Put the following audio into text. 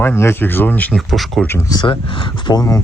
Ніяких зовнішніх пошкоджень. Все в повному.